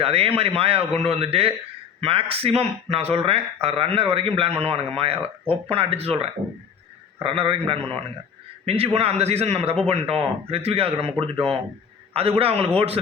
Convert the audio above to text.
அதே மாதிரி மாயாவை கொண்டு வந்துட்டு மேக்ஸிமம் நான் சொல்கிறேன், ரன்னர் வரைக்கும் பிளான் பண்ணுவானுங்க. மாயாவை ஓப்பனாக அடித்து சொல்கிறேன், ரன்னர் வரைக்கும் பிளான் பண்ணுவானுங்க. மிஞ்சி போனால் அந்த சீசன் நம்ம தப்பு பண்ணிட்டோம், ரித்விகாவுக்கு நம்ம கொடுத்துட்டோம், அது கூட அவங்களுக்கு ஓட்ஸ்.